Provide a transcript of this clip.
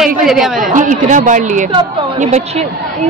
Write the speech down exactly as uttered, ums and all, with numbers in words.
एक में दे दिया मैंने। ये इतना बार लिए ये बच्चे।